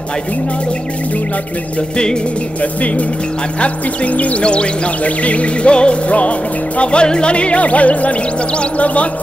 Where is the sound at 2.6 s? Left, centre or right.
Left.